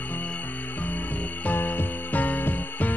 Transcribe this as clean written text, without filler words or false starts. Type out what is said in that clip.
(no speech)